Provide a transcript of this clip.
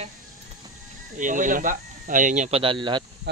Ayan Okay lang ba? Ayaw niya padali lahat.